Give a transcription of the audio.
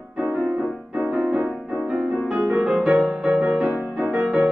(no speech)